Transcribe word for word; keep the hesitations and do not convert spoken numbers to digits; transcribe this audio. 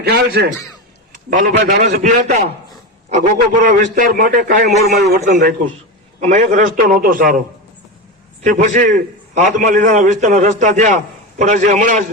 ખ્યાલ છે, બાલુભાઈ ધારાસભ્ય હતા, આ ગોકુળપુરા વિસ્તાર માટે કાંઈ મોરમાયું વર્તન રાખ્યું છે. આમાં એક રસ્તો નહોતો સારો, તે પછી હાથમાં લીધાના વિસ્તારના રસ્તા થયા, પણ હજી હમણાં જ.